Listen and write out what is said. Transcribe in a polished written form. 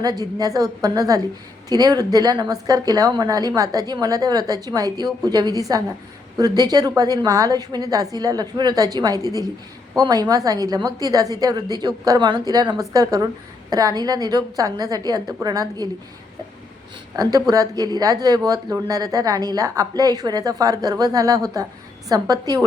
जिज्ञासा उत्पन्न झाली. तिने वृद्धेला नमस्कार केला व म्हणाली, माताजी, मला त्या व्रताची माहिती व पूजाविधी सांगा. वृद्धेच्या रूपातील महालक्ष्मीने दासीला लक्ष्मीव्रताची माहिती दिली व महिमा सांगितला. मग ती दासी त्या वृद्धेचे उपकार मानून तिला नमस्कार करून राणीला निरोप सांगण्यासाठी अंतःपुरात गेली. राजवैभवात लोळणाऱ्या त्या राणीला आपल्या ऐश्वर्याचा फार गर्व झाला होता. संपत्ती.